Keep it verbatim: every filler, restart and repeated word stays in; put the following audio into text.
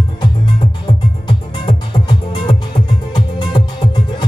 (no speech)